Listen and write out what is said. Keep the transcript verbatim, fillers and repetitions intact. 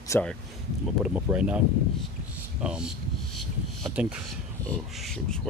Sorry, I'm gonna put them up right now. Um, I think, oh shoot,